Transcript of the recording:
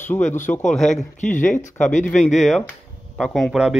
Sua, é do seu colega. Que jeito, acabei de vender ela pra comprar a.